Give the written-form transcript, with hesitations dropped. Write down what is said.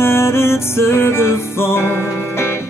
Answer the phone.